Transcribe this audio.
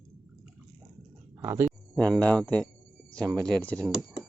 അത് രണ്ടാമത്തെ ചെമ്പല്ലി അടിച്ചിട്ടുണ്ട്.